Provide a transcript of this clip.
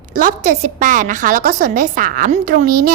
ลบ78นะคะ แล้วก็ส่วนด้วย 3 ตรงนี้เนี่ย